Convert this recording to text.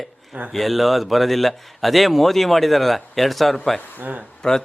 ಎಲ್ಲೋ ಅದು ಬರೋದಿಲ್ಲ. ಅದೇ ಮೋದಿ ಮಾಡಿದಾರಲ್ಲ 2000 ರೂಪಾಯಿ.